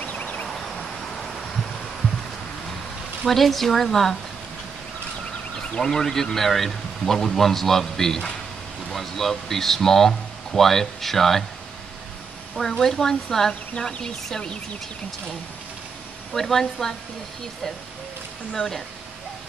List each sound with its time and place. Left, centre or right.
0.0 s a sound: left
0.9 s a sound: centre
3.3 s speech: centre
5.6 s a man's voice: centre
12.5 s a man's voice: centre
16.3 s a man's voice: centre
18.5 s a man's voice: centre